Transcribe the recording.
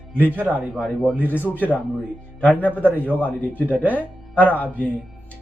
လေဖြတ်တာတွေဘာတွေပေါ့လေတဆိုးဖြစ်တာမျိုးတွေဒါတွေနဲ့ပတ်သက်တဲ့ရောဂါလေးတွေဖြစ်တတ်တယ်။အဲ့ဒါအပြင်